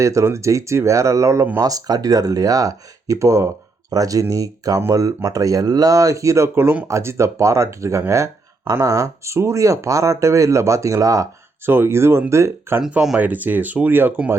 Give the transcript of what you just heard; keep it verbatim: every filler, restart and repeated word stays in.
வந்து ஜெயிச்சு வேறு லெவலில் மாஸ் காட்டிட்டார் இல்லையா? இப்போது ரஜினி, கமல் மற்ற எல்லா ஹீரோக்களும் அஜித்தை பாராட்டிட்டு இருக்காங்க. ஆனால் சூர்யா பாராட்டவே இல்லை பார்த்தீங்களா? ஸோ இது வந்து கன்ஃபார்ம் ஆயிடுச்சு, சூர்யாவுக்கும்.